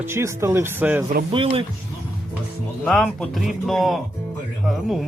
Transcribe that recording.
Чистили, все зробили. Нам потрібно, ну,